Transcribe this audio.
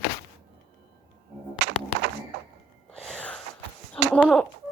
Onu.